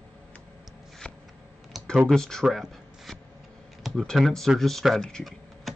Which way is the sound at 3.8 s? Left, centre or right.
Centre.